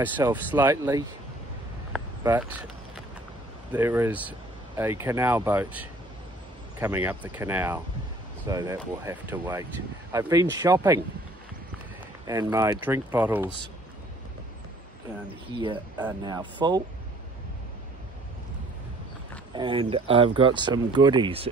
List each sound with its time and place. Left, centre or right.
0.0 s speech: centre
2.2 s speech: centre
3.7 s speech: centre
12.3 s speech: centre
15.5 s speech: centre
19.5 s speech: centre